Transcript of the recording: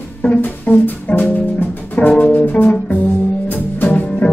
(no speech)